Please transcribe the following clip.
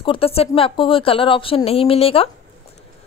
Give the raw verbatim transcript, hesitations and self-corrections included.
Kurta set में आपको कोई कलर ऑप्शन नहीं मिलेगा।